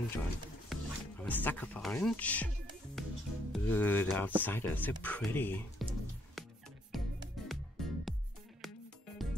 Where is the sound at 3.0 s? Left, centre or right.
Centre.